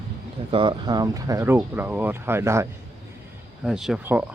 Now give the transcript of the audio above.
แต่ก็ห้ามถ่ายรูปเราก็ถ่ายได้ เฉพาะ